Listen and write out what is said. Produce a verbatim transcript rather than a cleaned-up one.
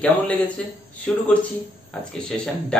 কেমন লেগেছে। শুরু করছি আজকে সেশন।